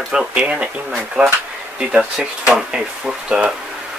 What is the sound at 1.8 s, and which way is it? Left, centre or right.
Speech, centre.